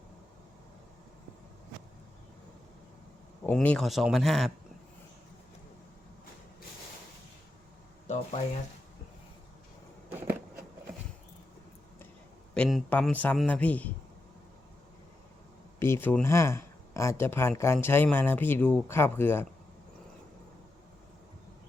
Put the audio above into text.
องค์นี้ขอ2,500ครับ ต่อไปครับ เป็นปั๊มซ้ำนะพี่ ปี05อาจจะผ่านการใช้มานะพี่ดูค่าเผื่อ